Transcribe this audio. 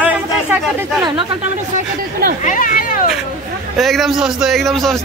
एकदम सस्तो, एकदम सस्तो।